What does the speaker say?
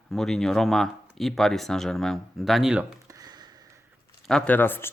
Mourinho Roma i Paris Saint-Germain Danilo. A teraz